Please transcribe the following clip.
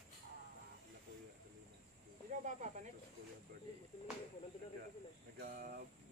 Sila Kuya Salinas. Ikaw ba, Papa Nick? Tapos Kuya Bert. Naga.